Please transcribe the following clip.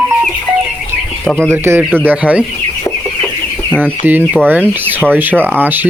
তো আপনাদেরকে একটু দেখাই, 3.680।